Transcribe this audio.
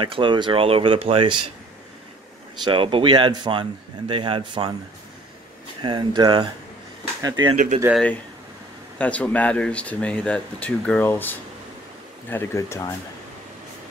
My clothes are all over the place. So, but we had fun, and they had fun. And at the end of the day, that's what matters to me, that the two girls had a good time.